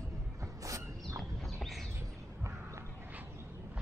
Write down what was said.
(no speech)